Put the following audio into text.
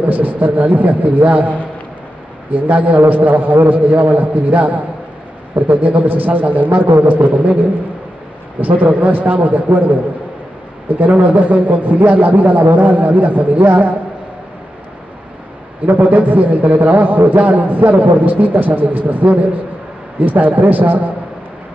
Que se externalice actividad y engañen a los trabajadores que llevaban la actividad, pretendiendo que se salgan del marco de nuestro convenio. Nosotros no estamos de acuerdo en que no nos dejen conciliar la vida laboral y la vida familiar y no potencien el teletrabajo ya anunciado por distintas administraciones, y esta empresa.